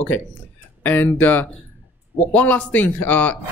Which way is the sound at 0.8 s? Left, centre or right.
Left.